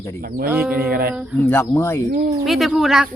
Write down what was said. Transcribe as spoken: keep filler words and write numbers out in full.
ก็ดี หลักเมื่ออีกอันนี้ก็ได้ อืมหลักเมื่ออีก มีแต่ผู้รัก